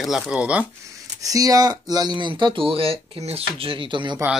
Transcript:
La prova, sia l'alimentatore che mi ha suggerito mio padre.